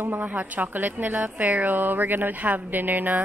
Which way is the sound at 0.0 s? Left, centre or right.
Right.